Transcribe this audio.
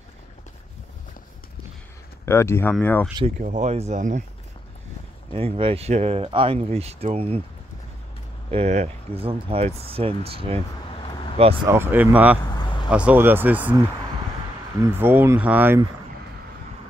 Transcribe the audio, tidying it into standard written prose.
Ja, die haben ja auch schicke Häuser, ne? Irgendwelche Einrichtungen, Gesundheitszentren, was auch immer. Achso, das ist ein Wohnheim.